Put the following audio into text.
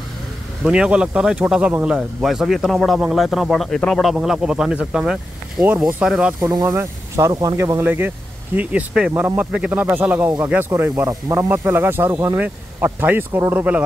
दुनिया को लगता था छोटा सा बंगला है, भाई साहब इतना बड़ा बंगला, इतना बड़ा बंगला आपको बता नहीं सकता मैं। और बहुत सारे राज खोलूंगा मैं शाहरुख खान के बंगले के कि इस पे मरम्मत पे कितना पैसा लगा होगा। गैस करो एक बार आप, मरम्मत पे लगा शाहरुख खान में 28 करोड़ रुपए लगा।